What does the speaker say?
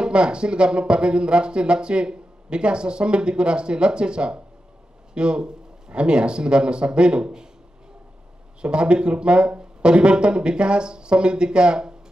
रूपमा हासिल गर्नुपर्ने जुन राष्ट्रिय लक्ष्य, विकास र समृद्धिको राष्ट्रिय लक्ष्य छ, यो हामी हासिल गर्न सक्दैनौँ। स्वाभाविक रूपमा परिवर्तन, विकास, समृद्धिका।